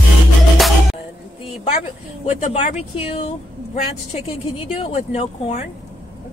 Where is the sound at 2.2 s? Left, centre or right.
Left.